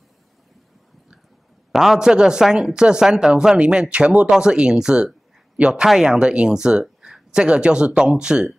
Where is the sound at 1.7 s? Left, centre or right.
Centre.